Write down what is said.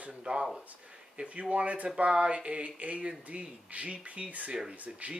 If you wanted to buy a A&D GP series, a G